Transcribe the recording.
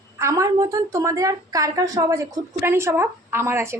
আমার মতন তোমাদের আর কার কার স্বভাব আছে? খুটখুটানি স্বভাব আমার আছে।